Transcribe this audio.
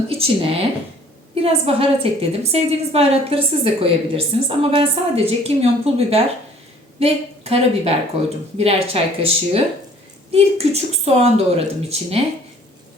İçine biraz baharat ekledim. Sevdiğiniz baharatları siz de koyabilirsiniz. Ama ben sadece kimyon, pul biber ve karabiber koydum. Birer çay kaşığı. Bir küçük soğan doğradım içine.